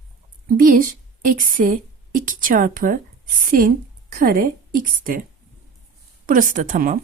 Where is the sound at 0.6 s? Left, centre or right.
Right.